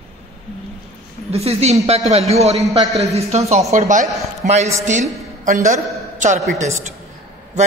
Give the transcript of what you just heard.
This is the impact value or impact resistance offered by mild steel under Charpy test.